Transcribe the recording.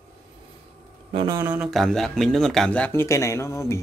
Nó cảm giác mình nó còn cảm giác như cây này nó bị.